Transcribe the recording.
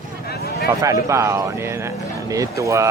ฝาแฝดหรือเปล่าเนี่ยนะอันนี้ตัว